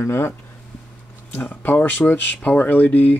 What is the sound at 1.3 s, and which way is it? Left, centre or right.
Speech, left.